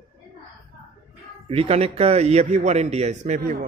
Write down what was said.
Reconnect का ये भी वारंटी है, इसमें भी।